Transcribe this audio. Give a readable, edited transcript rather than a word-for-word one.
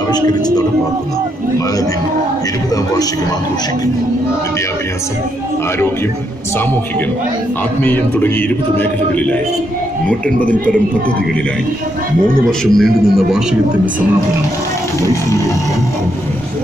ആവിഷ്കരിച്ച് നടപ്പാക്കുന്ന മഅദിൻ 20-ാം വാർഷികം ആഘോഷിക്കുന്നു. വിദ്യാഭ്യാസം, ആരോഗ്യം, സാമൂഹികം, ആത്മീയം തുടങ്ങി 20 മേഖലകളിലായി 150-ൽ പരം പദ്ധതികളിലായി 3 വർഷം നീണ്ടുനിന്ന വാർഷികത്തിന്റെ സമാപനം.